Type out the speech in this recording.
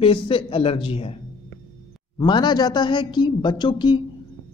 Paste से allergy है। माना जाता है कि बच्चों की।